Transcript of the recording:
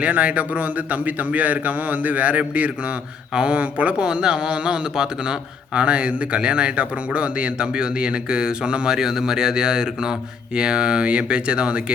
கல்யாணம் ஆகிட்ட அப்புறம் வந்து தம்பி தம்பியாக இருக்காமல் வந்து வேறு எப்படி இருக்கணும்? அவன் பொழப்ப வந்து அவன் தான் வந்து பார்த்துக்கணும். ஆனால் வந்து கல்யாணம் ஆகிட்ட அப்புறம் கூட வந்து என் தம்பி வந்து எனக்கு சொன்ன மாதிரி வந்து மரியாதையாக இருக்கணும். என் பேச்சை தான் வந்து.